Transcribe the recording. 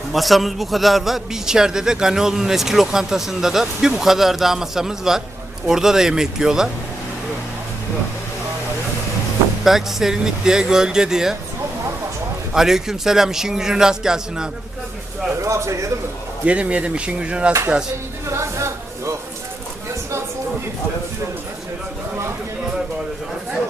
Masamız bu kadar var. Bir içeride de Ganioğlu'nun eski lokantasında da bir bu kadar daha masamız var. Orada da yemek yiyorlar. Belki serinlik diye, gölge diye. Aleykümselam, işin gücün rast gelsin abi. Yedim yedim, işin gücün rast gelsin. Yok.